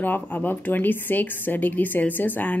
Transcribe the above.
Of above 26 degrees Celsius and